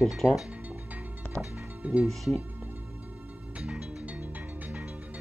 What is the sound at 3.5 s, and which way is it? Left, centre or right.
Music, centre.